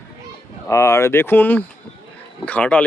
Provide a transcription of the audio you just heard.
আর দেখুন ঘাটাল।